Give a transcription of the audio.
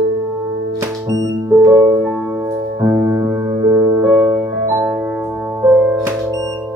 (no speech)